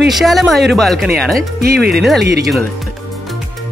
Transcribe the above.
വിശാലമായൊരു ബാൽക്കണിയാണ് ഈ വീടിന് നൽകിയിരിക്കുന്നത്.